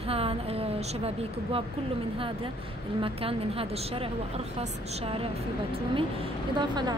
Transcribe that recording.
دهان، شبابيك، أبواب، كله من هذا المكان، من هذا الشارع. هو ارخص شارع في باتومي. اضافه.